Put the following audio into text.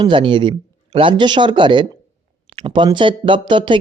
জানিয়ে দিই। রাজ্য সরকারের পঞ্চায়েত দপ্তর থেকে।